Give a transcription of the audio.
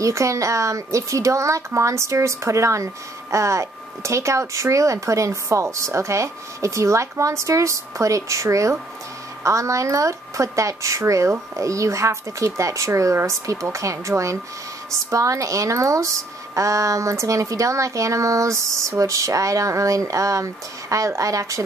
You can, if you don't like monsters, put it on, take out true and put in false, okay? If you like monsters, put it true. Online mode, put that true. You have to keep that true or else people can't join. Spawn animals. Once again, if you don't like animals, which I don't really, I'd actually